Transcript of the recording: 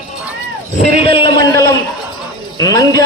సిరివెల్ల మండలం నంద్యాల.